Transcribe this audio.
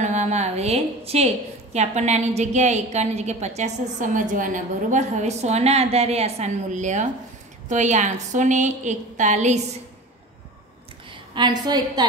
ગણવામાં આવે છે કે આપણને આની જગ્યાએ એકાની જગ્યાએ 50 જ સમજવાના, બરોબર? હવે 100ના આધારે આસાન મૂલ્ય, તો અહીંયા 841, 841.